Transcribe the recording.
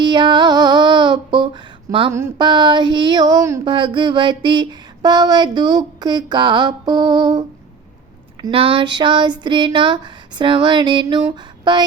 આપો, મમ પાહિ ઓમ ભગવતી ભવ દુઃખ કાપો. ના શાસ્ત્રના શ્રવણનું.